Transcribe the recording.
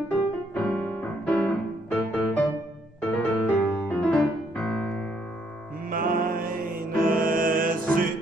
Meine